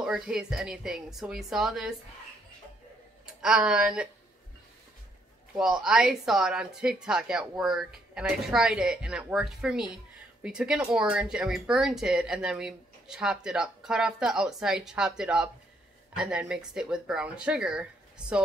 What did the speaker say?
Or taste anything. So we saw this on, well, I saw it on TikTok at work, and I tried it, and it worked for me. We took an orange and we burnt it, and then we chopped it up, cut off the outside, chopped it up, and then mixed it with brown sugar. So